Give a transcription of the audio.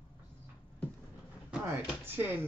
All right, 10.